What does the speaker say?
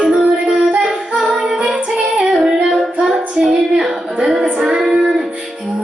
노래가 되어 여기저기에 울려 퍼지며 모두가 사랑하는.